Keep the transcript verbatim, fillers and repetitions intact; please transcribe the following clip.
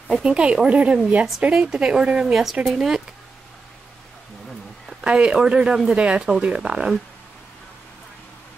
I think I ordered them yesterday. Did I order them yesterday, Nick? I don't know. I ordered them the day I told you about them.